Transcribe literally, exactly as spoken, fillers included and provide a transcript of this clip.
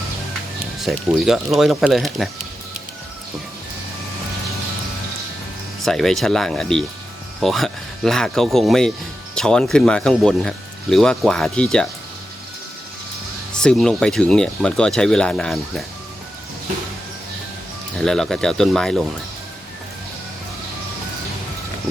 ใส่ปุ๋ยก็โรยลงไปเลยฮะนะ ใส่ไว้ชั้นล่างอ่ะดี เพราะว่ารากเขาคงไม่ช้อนขึ้นมาข้างบนครับหรือว่ากว่าที่จะ ซึมลงไปถึงเนี่ยมันก็ใช้เวลานานนะ แล้วเราก็จะเอาต้นไม้ลงนะ